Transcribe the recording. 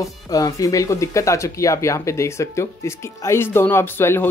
Female को दिक्कत आ चुकी है, आप यहाँ पे देख सकते हो। इसकी आईज दोनों अब स्वेल हो